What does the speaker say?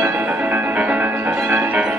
(no speech)